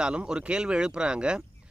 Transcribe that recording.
ஒரு கேள்வி எழுப்புறாங்க.